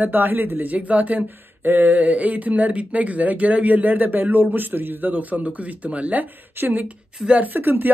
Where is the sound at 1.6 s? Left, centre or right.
Right.